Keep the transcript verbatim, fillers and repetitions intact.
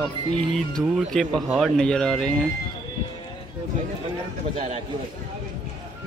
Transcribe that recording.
काफ़ी ही दूर के पहाड़ नज़र आ रहे हैं।